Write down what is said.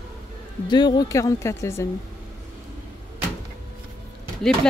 2,44 € les amis. Les plats.